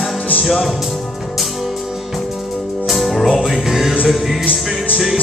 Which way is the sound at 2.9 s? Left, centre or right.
Centre.